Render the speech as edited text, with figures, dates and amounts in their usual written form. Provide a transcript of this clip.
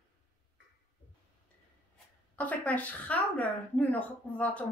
Als ik mijn schouder nu nog wat